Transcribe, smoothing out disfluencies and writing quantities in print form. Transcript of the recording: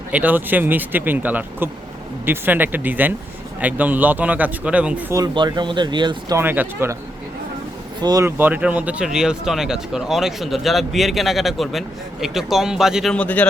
এটা হচ্ছে মিষ্টি পিঙ্ক কালার, খুব ডিফারেন্ট একটা ডিজাইন, একদম লতানো কাজ করা এবং ফুল বডিটার মধ্যে রিয়েল স্টোনে কাজ করা। ফুল বডিটার মধ্যে হচ্ছে রিয়েল স্টোনে কাজ করা, অনেক সুন্দর। যারা বিয়ের কেনাকাটা করবেন একটু কম বাজেটের মধ্যে যারা।